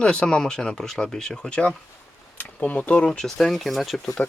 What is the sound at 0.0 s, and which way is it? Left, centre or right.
Speech, centre.